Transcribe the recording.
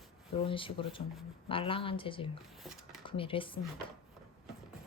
이런 식으로 좀 말랑한 재질로 구매를 했습니다.